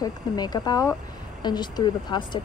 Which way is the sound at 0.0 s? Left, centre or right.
Centre.